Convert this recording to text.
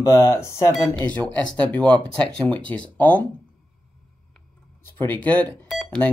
Number 7 is your SWR protection, which is on. It's pretty good. And then